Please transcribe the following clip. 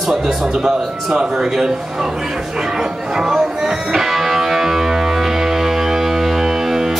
That's what this one's about. It's not very good.